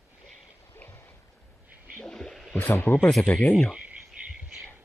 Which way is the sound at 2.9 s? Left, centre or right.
Left.